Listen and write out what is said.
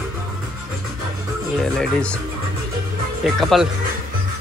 ये लेडीज़, ये कपल।